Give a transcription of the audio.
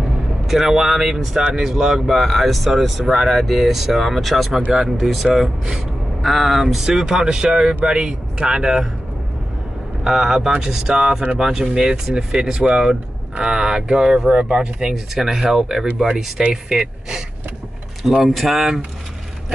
Don't know why I'm even starting this vlog, but I just thought it's the right idea, so I'm gonna trust my gut and do so. Super pumped to show everybody kinda a bunch of stuff and a bunch of myths in the fitness world. Go over a bunch of things that's gonna help everybody stay fit long term.